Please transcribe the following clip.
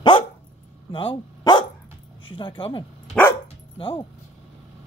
No. She's not coming. No.